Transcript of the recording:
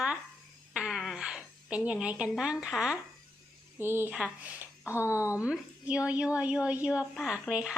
เป็นยังไงกันบ้างคะ นี่ค่ะ หอมยั่วยั่วยั่วยั่วปากเลยค่ะ